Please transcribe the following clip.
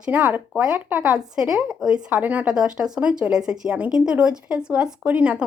না, আর কয়েকটা কাজ সেরে ওই 9:30 10টার সময় চলে এসেছি। আমি কিন্তু রোজ ফেস ওয়াশ করি না।